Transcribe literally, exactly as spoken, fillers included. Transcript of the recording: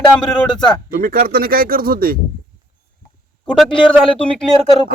डांबरी रोडचा. तुम्ही करताना काय करत होते? कुठं क्लिअर झाले? तुम्ही क्लिअर कर.